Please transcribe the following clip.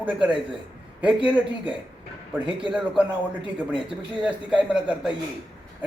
पुढे करायचं आहे? हे केलं ठीक आहे, पण हे केलं लोकांना आवडलं ठीक आहे, पण याच्यापेक्षा जास्ती काय मला करता येईल? आणि